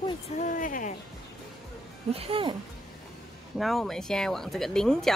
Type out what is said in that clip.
会车哎，你看。然后我们现在往这个菱角。